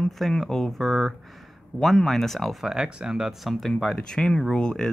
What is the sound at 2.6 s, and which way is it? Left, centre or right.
Speech, centre.